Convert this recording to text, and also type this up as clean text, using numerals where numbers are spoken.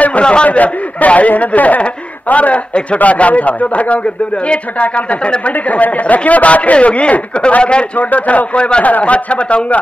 भाई है ना तेरा। अरे एक छोटा काम था भाई। छोटा काम करते मेरे। ये छोटा काम था, तुमने बंद करवा दिया। रखी में बात नहीं होगी। कोई बात नहीं, खैर छोड़ दो, चलो कोई बात नहीं, पाछा बताऊंगा।